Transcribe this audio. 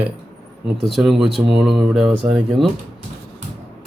മുത്തച്ഛനും കൊച്ചുമോളും ഇവിടെ അവസാനിക്കുന്നു.